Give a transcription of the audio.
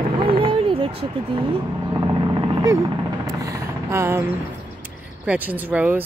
Hello, little chickadee. Gretchen's rose.